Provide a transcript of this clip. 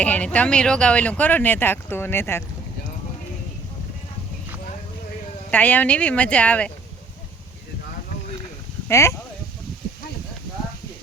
હેણે તમે રોગા ઓલું કરો ને થાકતું ને થાકતું ટાયાની બી મજા આવે હે.